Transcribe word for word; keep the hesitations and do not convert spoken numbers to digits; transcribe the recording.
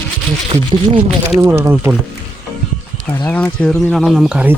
കിട്ടുന്ന ഒരു വരാലും കൂടെ അവിടെ നിൽപ്പുണ്ട്. വരാലാണോ ചേറുമീനാണോ നമുക്കറിയത്തില്ല.